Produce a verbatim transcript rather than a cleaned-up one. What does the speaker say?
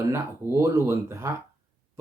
ಹೋಲುವಂತಹ.